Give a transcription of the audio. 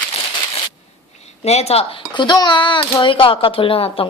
네, 자, 그동안 저희가 아까 돌려놨던